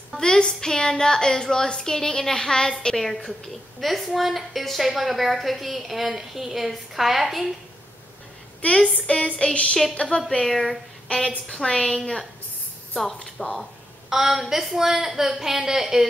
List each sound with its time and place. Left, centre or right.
0.2 s a woman's voice: centre
3.8 s a woman's voice: centre
8.9 s a sound: centre
9.9 s a woman's voice: centre
11.1 s a woman's voice: centre
14.1 s a woman's voice: centre